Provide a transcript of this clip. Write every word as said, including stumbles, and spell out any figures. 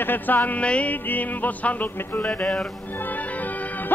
אן איידעם וואס האנדלט מיט לעדער.